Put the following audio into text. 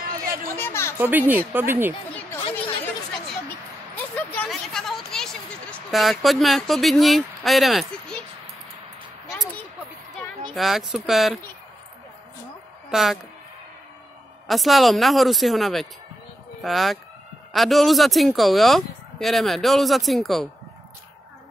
Pobídni, pobídni. Tak, pojďme, pobídni a jedeme. Tak, super. Tak. A slalom, nahoru si ho naveď. Tak. A dolů za cinkou, jo? Jedeme, dolů za cinkou.